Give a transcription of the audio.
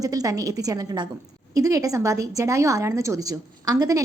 തന്നെ എത്തിച്ചേർന്നിട്ടുണ്ടാകും. ഇത് കേട്ട സമ്പാതി ജഡായു ആരാണെന്ന് ചോദിച്ചു. അംഗദൻ.